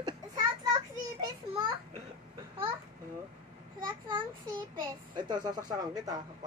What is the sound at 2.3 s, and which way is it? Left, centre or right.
Babbling, right.